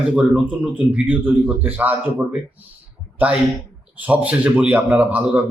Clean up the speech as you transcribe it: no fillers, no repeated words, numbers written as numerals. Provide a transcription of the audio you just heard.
করে নতুন নতুন ভিডিও তৈরি করতে সাহায্য করবে। তাই সবশেষে বলি, আপনারা ভালো থাকুন।